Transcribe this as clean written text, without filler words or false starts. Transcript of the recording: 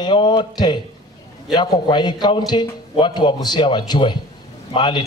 Yote yako kwa hii county, watu wa Busia wajue mahali.